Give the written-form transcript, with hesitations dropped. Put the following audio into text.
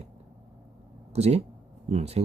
그지? 응, 세.